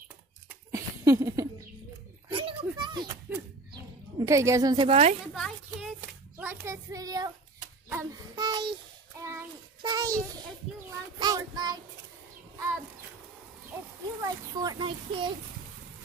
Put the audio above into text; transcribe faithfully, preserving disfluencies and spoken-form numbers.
Okay, you guys wanna say bye? Goodbye, kids. Like this video. Um, bye. And bye. If you like Fortnite, um, if you like Fortnite, kids.